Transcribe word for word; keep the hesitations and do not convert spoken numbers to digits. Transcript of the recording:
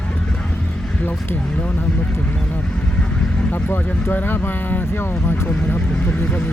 เราเก่งแล้วนะครับเราเก่งแล้วนะครับ ครับก็เชิญชวนนะครับมาเที่ยวมาชมนะครับ ผมตรงนี้ก็มี